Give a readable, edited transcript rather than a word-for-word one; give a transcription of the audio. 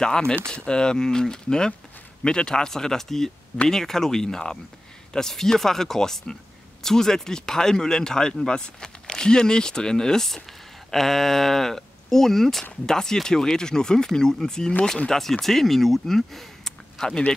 Damit, ne, mit der Tatsache, dass die weniger Kalorien haben, das Vierfache kosten, zusätzlich Palmöl enthalten, was hier nicht drin ist, und das hier theoretisch nur 5 Minuten ziehen muss und das hier 10 Minuten, hat mir